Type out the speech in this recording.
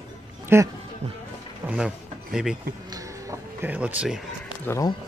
Yeah. I don't know. Maybe. Okay, let's see. Is that all?